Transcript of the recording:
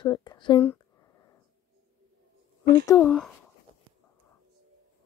Look, same with the door.